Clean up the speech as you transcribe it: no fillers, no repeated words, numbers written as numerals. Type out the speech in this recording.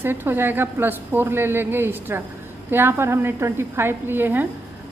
Set हो जाएगा, +4 ले लेंगे एक्स्ट्रा। तो यहाँ पर हमने 25 लिए हैं।